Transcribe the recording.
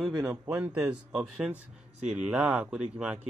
Rive nan Printers Options, se la kote ki make.